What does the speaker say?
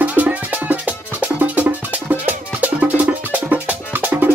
(no speech)